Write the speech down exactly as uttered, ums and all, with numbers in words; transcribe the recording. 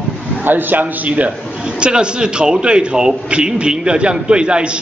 它是相吸的。这个是头对头，平平的这样对在一起。